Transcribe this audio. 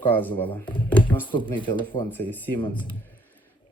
Показувала. Наступний телефон — це є Siemens.